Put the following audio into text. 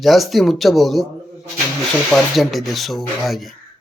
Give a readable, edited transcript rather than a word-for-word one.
ಜಾಸ್ತಿ ಮುಚ್ಚಬಹುದು, ನಮಗೆ ಸ್ವಲ್ಪ ಅರ್ಜೆಂಟ್ ಇದೆ, ಸೊ ಹಾಗೆ.